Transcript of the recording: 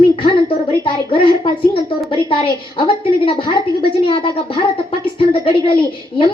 ಖಾನ್ ಅಂತವರು ಬರೀತಾರೆ, ಗುರಹರ್ಪಾಲ್ ಸಿಂಗ್ ಅಂತವರು ಬರೀತಾರೆ. ಅವತ್ತಿನ ದಿನ ಭಾರತ ವಿಭಜನೆ ಆದಾಗ ಭಾರತ ಪಾಕಿಸ್ತಾನದ ಗಡಿಗಳಲ್ಲಿ.